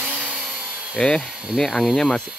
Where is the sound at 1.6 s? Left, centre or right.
Centre.